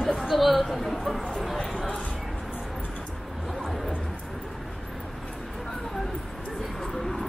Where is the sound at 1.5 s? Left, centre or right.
Left.